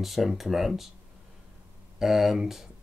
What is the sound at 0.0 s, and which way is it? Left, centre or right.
Speech, centre.